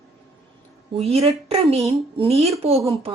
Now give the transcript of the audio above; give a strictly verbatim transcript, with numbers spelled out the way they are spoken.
உயிரற்ற மீன் நீர் போகும்.